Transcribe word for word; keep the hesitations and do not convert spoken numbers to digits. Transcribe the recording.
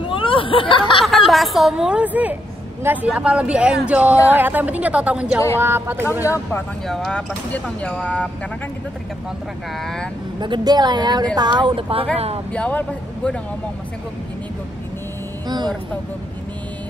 Mulu. Ya, kamu makan bakso mulu sih. Enggak sih, apa lebih enjoy atau yang penting dia tahu tanggung jawab atau gimana? Tanggung jawab, Pak, tanggung jawab. Pasti dia tanggung jawab karena kan kita terikat kontrak kan. Hmm, udah gede lah ya, udah tahu, udah paham. Makanya di awal pas gue udah ngomong, maksudnya gue begini, gue begini, lu Hmm. harus tahu gue begini.